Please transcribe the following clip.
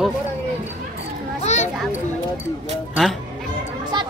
Hah?